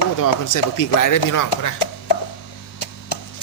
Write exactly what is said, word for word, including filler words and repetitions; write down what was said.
แต่ว่าเพิ่นใส่บักพริกหลายได้อพี่น้องพุ่นนะ